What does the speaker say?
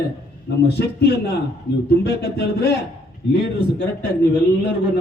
ನಮ್ಮ ಶಕ್ತಿಯನ್ನ ನೀವು ತುಂಬಬೇಕಂತ ಹೇಳಿದ್ರೆ ಲೀಡರ್ಸ್ ಕರೆಕ್ಟಾಗಿ ನೀವೆಲ್ಲರಿಗೂ.